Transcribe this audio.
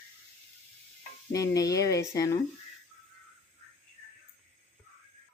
నేను నెయ్యే వేసాను.